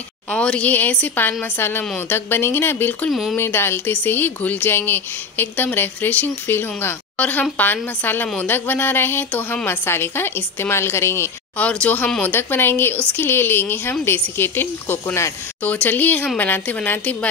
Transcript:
और ये ऐसे पान मसाला मोदक बनेंगे ना, बिल्कुल मुंह में डालते से ही घुल जाएंगे, एकदम रिफ्रेशिंग फील होगा। और हम पान मसाला मोदक बना रहे हैं तो हम मसाले का इस्तेमाल करेंगे। और जो हम मोदक बनाएंगे उसके लिए लेंगे हम डेसिकेटेड कोकोनट। तो चलिए हम बनाते बनाते।